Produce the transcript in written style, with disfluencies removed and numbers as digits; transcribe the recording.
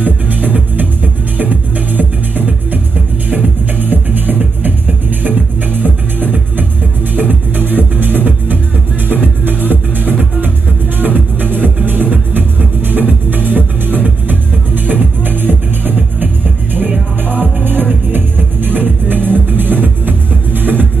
We are all here together.